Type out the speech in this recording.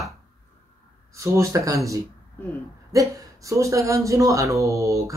そうした感じ。うん。で、そうした感じの、